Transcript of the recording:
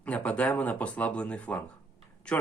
Нападаємо на послаблений фланг.